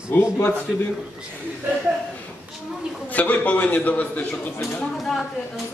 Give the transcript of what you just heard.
Було 21. Шановні колеги, Це ви повинні довести, що тут нагадати.